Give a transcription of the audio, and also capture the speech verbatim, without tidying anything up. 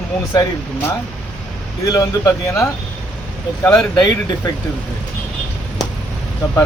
மூணு saree இருக்குமா. இதில் வந்து பார்த்தீங்கன்னா colour Tide defect இருக்குது.